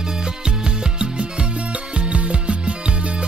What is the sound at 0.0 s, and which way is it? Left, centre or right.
Music, centre.